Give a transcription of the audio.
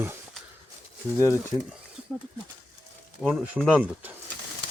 Sizler için. Tutma tutma. Onu şundan tut.